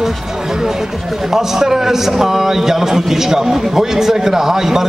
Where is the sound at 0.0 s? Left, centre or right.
Centre.